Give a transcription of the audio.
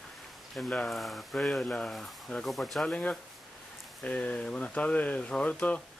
En la previa de la Copa Challenger. Buenas tardes, Roberto.